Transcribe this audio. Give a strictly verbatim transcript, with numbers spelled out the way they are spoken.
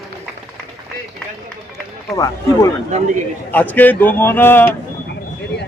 বাবা, কি বলবেন? আজকে দোমোহনা।